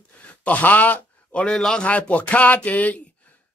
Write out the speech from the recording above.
tom hav ua li lawv hais puam khab ces